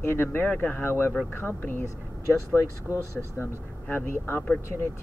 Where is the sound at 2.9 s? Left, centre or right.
Left.